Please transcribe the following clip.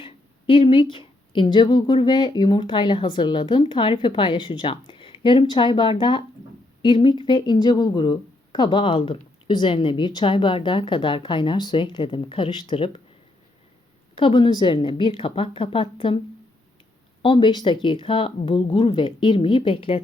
İrmik, ince bulgur ve yumurtayla hazırladığım tarifi paylaşacağım. Yarım çay bardağı irmik ve ince bulguru kaba aldım. Üzerine bir çay bardağı kadar kaynar su ekledim. Karıştırıp kabın üzerine bir kapak kapattım. 15 dakika bulgur ve irmiği beklettim.